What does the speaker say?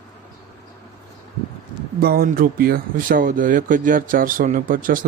52 રૂપિયા, વિસાવદર 1450.